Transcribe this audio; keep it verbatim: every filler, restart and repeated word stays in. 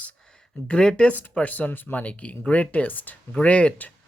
Greatest persons মানে কি? Greatest, great.